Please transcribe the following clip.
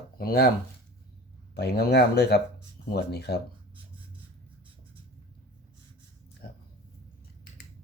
งามๆไปงามๆเลยครับงวดนี้ครับ ครับ